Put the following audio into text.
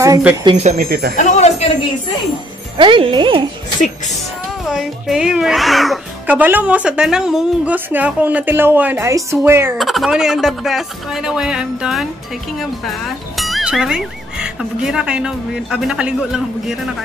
Disinfecting sa mi, tita. Anong oras ka nagising? Early. 6. Oh, my favorite munggo. Kabalo mo sa tanang munggos nga akong natilawan, I swear. Mao ni ang the best. By the way, I'm done taking a bath. Charing? Habugira kayo na. Abi nakaligo lang, habugira na.